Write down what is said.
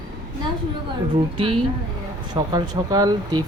না, শুরু করো। রুটি সকাল সকাল।